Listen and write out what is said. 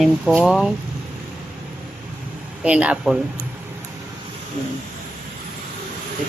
Kong pineapple.